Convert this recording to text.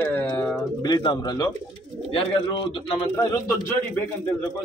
ಬಿಳಿ ತಾಮ್ರಲ್ಲು. ಯಾರಿಗಾದ್ರೂ ನಮ್ಮ ಹತ್ರ ಇರೋದು ದೊಡ್ಡ ಜೋಡಿ ಬೇಕಂತ ಹೇಳಿದ್ರೆ.